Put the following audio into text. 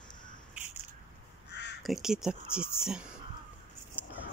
Какие-то птицы.